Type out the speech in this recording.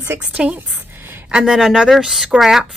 16ths, and then another scrap